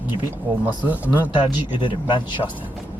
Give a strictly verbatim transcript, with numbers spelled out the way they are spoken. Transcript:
Gibi olmasını tercih ederim ben şahsen.